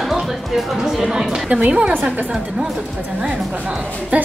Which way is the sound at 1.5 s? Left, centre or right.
Right.